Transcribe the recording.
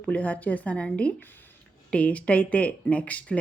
పులిహోర చేశానండి. టేస్ట్ అయితే నెక్స్ట్.